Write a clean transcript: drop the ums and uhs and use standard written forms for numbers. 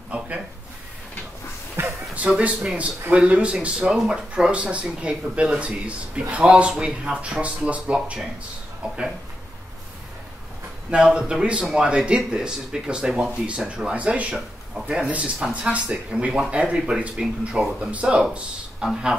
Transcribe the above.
Okay? So this means we're losing so much processing capabilities because we have trustless blockchains, okay? Now, the reason why they did this is because they want decentralization, okay? And this is fantastic, and we want everybody to be in control of themselves and have